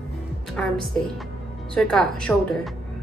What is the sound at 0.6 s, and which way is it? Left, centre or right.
Speech, centre.